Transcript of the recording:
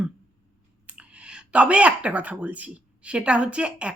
তবে একটা কথা বলছি, সেটা হচ্ছে।